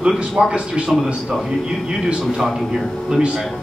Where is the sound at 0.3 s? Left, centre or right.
Centre.